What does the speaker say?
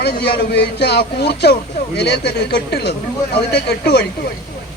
ചെയ്യാൻ ഉപയോഗിച്ച ആ കൂർച്ച ഉണ്ട്, ഇലയിൽ തന്നെ ഒരു കെട്ടുള്ളത്, അതിന്റെ കെട്ട് വഴിക്കുക.